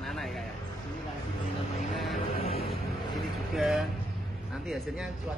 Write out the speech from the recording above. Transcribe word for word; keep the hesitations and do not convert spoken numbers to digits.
Anak ya, Kak ya. Sini kasih mainan-mainan. Sini juga. Nanti hasilnya.